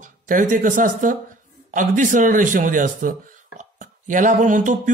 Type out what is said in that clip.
त्यावेळी ते कसं असतं? अगदी सरळ रेषेमध्ये असतं. याला आपण म्हणतो.